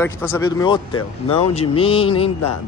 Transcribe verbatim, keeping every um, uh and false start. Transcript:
Aqui pra saber do meu hotel, não de mim, nem nada.